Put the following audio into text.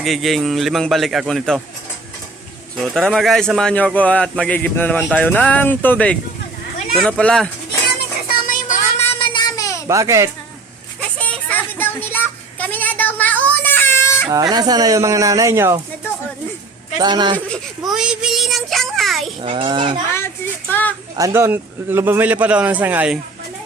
Magiging limang balik ako nito. So tara mga guys, samahan niyo ako at magigib na naman tayo ng tubig. Ito na pala. Hindi namin kasama yung mga mama namin. Bakit? Kasi sabi daw nila, kami na daw mauna! Ah, nasaan na yung mga nanay niyo? Na doon. Sana? Bumibili ng Shanghai. Ah, andon, bumili pa daw ng sangay.